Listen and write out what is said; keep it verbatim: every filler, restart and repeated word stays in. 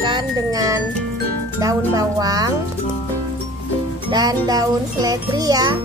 Dengan daun bawang dan daun seledri ya.